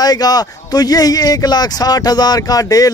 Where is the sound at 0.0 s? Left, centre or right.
Left.